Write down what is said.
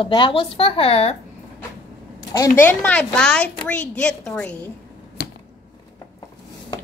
That was for her. And then my buy three, get three.